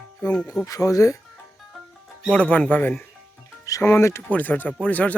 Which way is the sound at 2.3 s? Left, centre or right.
Centre.